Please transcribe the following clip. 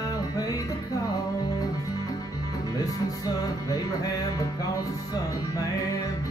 I will pay the cost. Listen, son of Abraham, because the Son of Man.